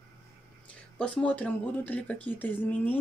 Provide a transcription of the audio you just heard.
Посмотрим, будут ли какие-то изменения.